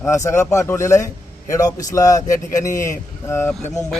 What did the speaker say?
सगळा पाठवलेला आहे हेड ऑफिसला त्या ठिकाणी आपल्या मुंबई.